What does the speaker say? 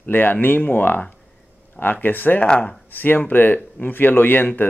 Le animo a que sea siempre un fiel oyente.